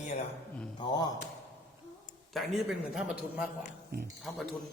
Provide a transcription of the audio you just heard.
นี่เหรออ๋อ แต่อันนี้จะเป็นเหมือนถ้ำประทุนมากกว่าถ้ำประทุน